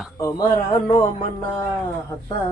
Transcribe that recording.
અમારા નોમના હતા.